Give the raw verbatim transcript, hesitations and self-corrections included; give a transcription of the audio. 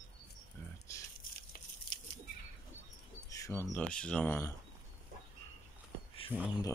Evet. Şu anda aşı zamanı. Şu anda.